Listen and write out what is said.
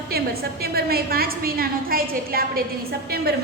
સપ્ટેમ્બરમાં એ 5 મહિનાનો થાય છે, એટલે આપણે તેની સપ્ટેમ્બર.